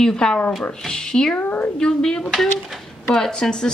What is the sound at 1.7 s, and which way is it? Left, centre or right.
Speech, centre.